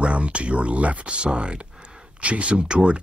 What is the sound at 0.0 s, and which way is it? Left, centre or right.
Speech, right.